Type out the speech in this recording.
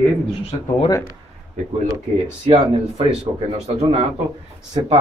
Il disossatore è quello che sia nel fresco che nello stagionato separa.